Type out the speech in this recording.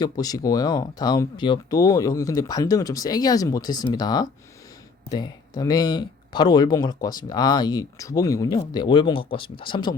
기업 보시고요. 다음 기업도 여기 근데 반등을 좀 세게 하진 못했습니다. 네, 그다음에 바로 월봉 갖고 왔습니다. 아, 이게 주봉이군요. 네, 월봉 갖고 왔습니다. 삼성.